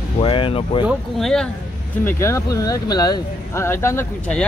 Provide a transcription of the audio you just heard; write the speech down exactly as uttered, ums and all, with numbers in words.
Bueno, pues. Yo con ella, si me queda una oportunidad que me la dé. Ahí anda con Chayanne.